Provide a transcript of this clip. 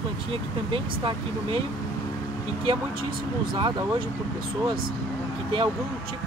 Plantinha que também está aqui no meio e que é muitíssimo usada hoje por pessoas que têm algum tipo.